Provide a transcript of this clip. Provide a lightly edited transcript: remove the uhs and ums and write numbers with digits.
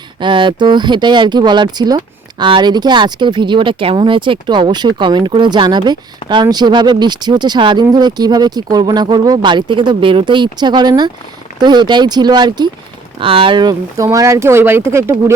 তো এটাই আর কি বলার ছিল। আর এদিকে আজকের ভিডিওটা কেমন হয়েছে একটু অবশ্যই কমেন্ট করে জানাবে, কারণ সেভাবে বৃষ্টি হচ্ছে সারাদিন ধরে, কিভাবে কি করব না করব, বাড়ি থেকে তো বেরোতেই ইচ্ছা করে না। তো এটাই ছিল আর কি। আর তোমার আর কি ওই বাড়ি থেকে একটু ঘুরে।